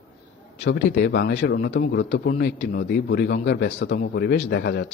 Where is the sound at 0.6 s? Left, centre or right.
Left.